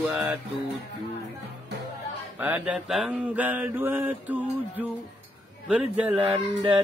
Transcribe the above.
27, pada tanggal 27 berjalan.